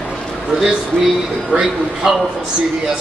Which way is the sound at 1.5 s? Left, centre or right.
Centre.